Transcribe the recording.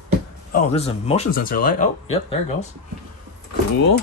Oh, this is a motion sensor light. Oh, yep, there it goes. Cool.